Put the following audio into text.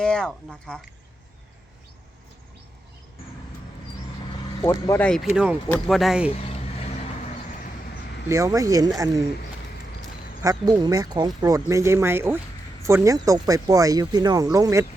วนะคะ อดบ่ได้พี่น้องอดบ่ได้ เหลียวมาเห็นอัน ผักบุ้งแม่ของโปรดแม่ยายไหมโอ้ยฝนยังตกปล่อยๆอยู่พี่น้องลงเม็ด